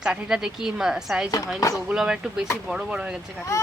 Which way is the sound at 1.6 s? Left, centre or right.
Left.